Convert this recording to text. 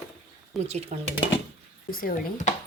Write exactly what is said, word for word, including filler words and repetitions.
ಮುಚ್ಚಿಟ್ಕೊಂಡು ಬಿಡುವ. ಹುಣಸೆ ಹುಳಿ.